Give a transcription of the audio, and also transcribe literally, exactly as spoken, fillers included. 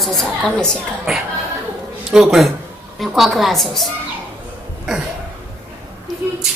Sesa kɔ me sika. O kwan. Mekɔ classes.